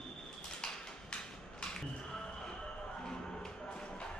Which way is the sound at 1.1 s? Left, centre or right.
Centre.